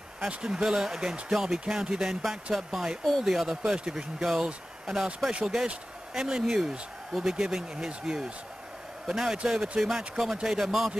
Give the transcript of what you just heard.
Aston Villa against Derby County then, backed up by all the other First Division goals, and our special guest, Emlyn Hughes, will be giving his views. But now it's over to match commentator Martin.